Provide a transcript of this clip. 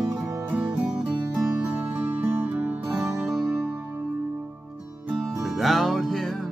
Without him.